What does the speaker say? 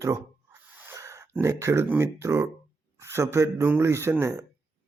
ને ખેડૂત મિત્રો, સફેદ ડુંગળી છે ને.